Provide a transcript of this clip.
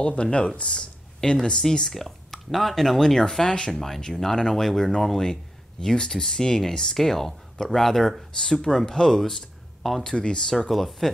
All of the notes in the C scale. Not in a linear fashion, mind you, not in a way we're normally used to seeing a scale, but rather superimposed onto the circle of fifths.